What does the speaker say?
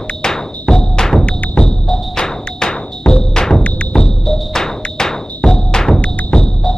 (no speech)